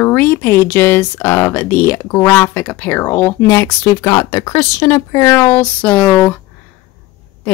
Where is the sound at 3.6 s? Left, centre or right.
Left.